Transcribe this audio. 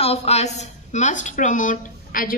Of us must promote.